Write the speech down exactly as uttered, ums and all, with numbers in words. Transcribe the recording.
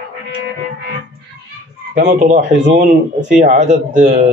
كما تلاحظون في عدد.